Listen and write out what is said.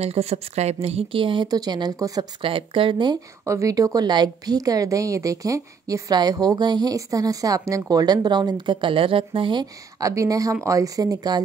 Channel को subscribe नहीं किया है तो चैनल को सब्सक्राइब कर दें और वीडियो को लाइक भी कर दें। ये देखें, ये फ्राई हो गए हैं। इस तरह से आपने गोल्डन ब्राउन इनका कलर रखना है। अब इन्हें हम ऑयल से निकाल।